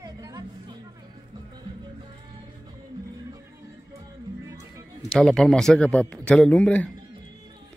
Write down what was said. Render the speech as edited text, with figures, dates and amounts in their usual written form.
Está la palma seca para echarle lumbre.